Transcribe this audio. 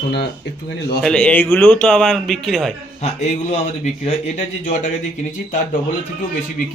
সোনা একটুখানি লস। তাহলে এইগুলোও তো আবার বিক্রি হয়? হ্যাঁ, এইগুলো আমাদের বিক্রি হয়। এটা যে টাকা দিয়ে কিনেছি তার ডবলের থেকেও বেশি বিক্রি।